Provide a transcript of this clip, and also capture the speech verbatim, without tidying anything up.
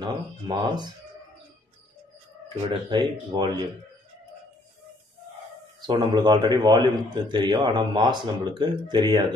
Mass divided by volume. So நம்மளுக்கு already volume தெரியும், ஆனால் மாஸ் நம்மளுக்கு தெரியாது.